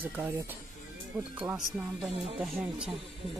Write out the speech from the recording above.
Музыка орет. Вот классно, Бонита, гляньте.